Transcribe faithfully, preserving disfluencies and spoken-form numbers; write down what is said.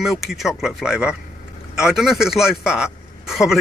Milky chocolate flavour. I don't know if it's low fat, probably.